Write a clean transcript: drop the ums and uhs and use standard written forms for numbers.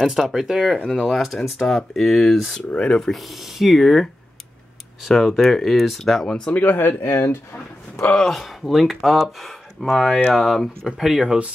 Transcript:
End stop right there, and then the last end stop is right over here. So there is that one. So let me go ahead and link up my Repetier host